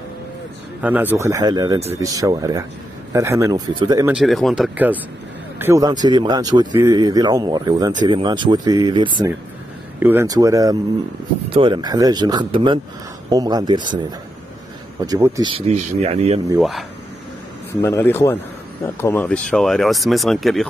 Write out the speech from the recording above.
Ad narzu x lḥala da netta di ccawariɛ. Arḥa ma nufi-t. U daiman ci lixwan trekkaz x iwdan tiri mɣan cwiṭ di lɛumur, iwdan tiri mɣan cwiṭ di lesnin. Iwdan twaram ḥdajen xeddmen u mɣan di lesnin. Wa ǧi bu ticc d ijjen, yeɛni, ammi waḥ. Tfehmem-aneɣ a lixwan? Aqum di ccawariɛ, wa ssineɣ manis ɣa nekk a lixwan.